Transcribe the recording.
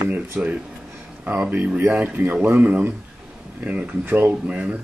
I'll be reacting aluminum in a controlled manner.